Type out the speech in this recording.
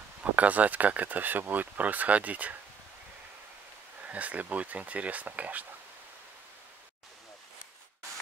Показать, как это все будет происходить. Если будет интересно, конечно.